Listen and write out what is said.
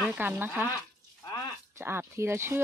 ด้วยกันนะคะ จะอาบทีละเชือก